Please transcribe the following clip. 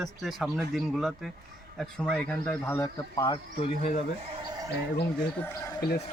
আস্তে সামনের দিনগুলোতে এক সময় এখানটায় ভালো একটা পার্ক তৈরি হয়ে যাবে এবং যেহেতু প্লেস।